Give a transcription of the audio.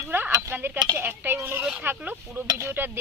আপনাদের কাছে একটাই অনুরোধ থাকলো, পুরো ভিডিওটা।